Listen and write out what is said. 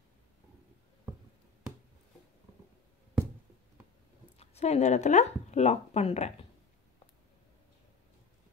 So இந்த இடத்துல lock பண்ணுறேன்.